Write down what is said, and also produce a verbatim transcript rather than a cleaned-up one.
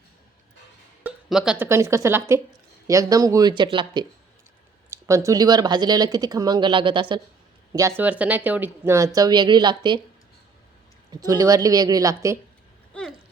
मकाचं कणीस कसं लागते? एकदम गुळचट लागते. पण चुलीवर भाजलेलं किती खमंग लागत असेल. गॅसवरचं नाही तेवढी चव वेगळी लागते, चुलीवरली वेगळी लागते.